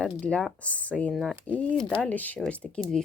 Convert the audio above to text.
Для сина. І далі ще ось такі дві.